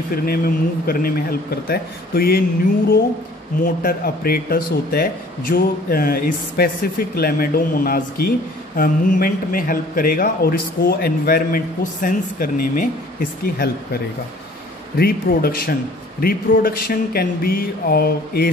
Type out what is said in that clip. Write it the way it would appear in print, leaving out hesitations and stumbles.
फिरने में, मूव करने में हेल्प करता है। तो ये neuro motor apparatus होता है जो इस स्पेसिफिक क्लैमिडोमोनास की मूवमेंट में हेल्प करेगा और इसको एनवायरनमेंट को सेंस करने में इसकी हेल्प करेगा। Reproduction can be.